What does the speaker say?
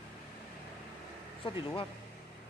So di luar?